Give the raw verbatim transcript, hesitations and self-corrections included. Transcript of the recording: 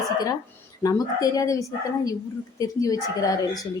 யோசிக்கிறா, நமக்கு தெரியாத விஷயத்தெல்லாம் இவருக்கு தெரிஞ்சு வச்சுக்கிறாரேன்னு சொல்லி.